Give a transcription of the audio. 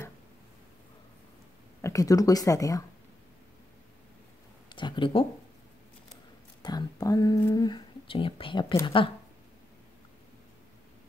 이렇게 누르고 있어야 돼요. 자, 그리고 다음번 이쪽 옆에다가.